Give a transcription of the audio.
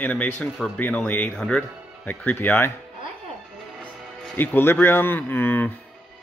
Animation for being only 800. That creepy eye. I like how it glows. Equilibrium.